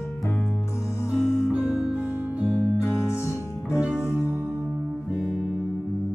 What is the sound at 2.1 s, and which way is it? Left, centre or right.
Music, centre.